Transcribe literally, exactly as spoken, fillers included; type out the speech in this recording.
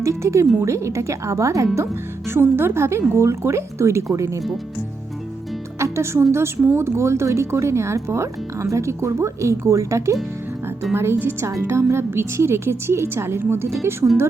দিক থেকে মুড়ে এটাকে আবার একদম সুন্দরভাবে গোল করে তৈরি করে নেব। তো একটা সুন্দর স্মুথ গোল তৈরি করে নেওয়ার পর আমরা কি করব, এই গোলটাকে তোমার এই যে চালটা আমরা বিছিয়ে রেখেছি এই চালের মধ্যে থেকে সুন্দর।